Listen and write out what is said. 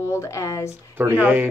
As 38.